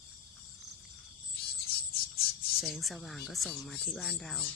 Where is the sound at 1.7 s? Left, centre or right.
Left.